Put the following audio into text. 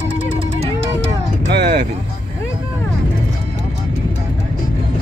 É, filho.